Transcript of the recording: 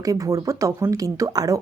ভরবো তখন কিন্তু আরও।